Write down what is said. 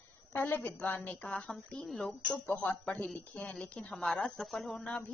पहले विद्वान ने कहा, हम तीन लोग तो बहुत पढ़े लिखे हैं, लेकिन हमारा सफल होना भी।